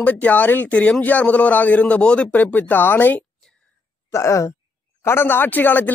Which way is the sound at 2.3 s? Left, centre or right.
Left.